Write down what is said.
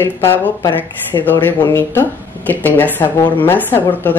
El pavo para que se dore bonito y que tenga sabor, más sabor todavía.